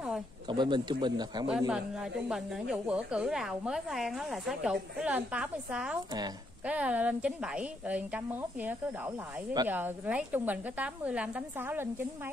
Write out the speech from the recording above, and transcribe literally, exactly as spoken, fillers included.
Thôi. Còn bên mình trung bình là khoảng bao nhiêu? bên Mình là trung bình ví dụ bữa cử đào mới phan đó là sáu chục, cái lên tám mươi sáu, à. Cái lên chín mươi bảy, rồi một trăm mốt vậy đó, cứ đổ lại. Bây giờ lấy trung bình có tám mươi lăm, tám mươi sáu lên chín mấy.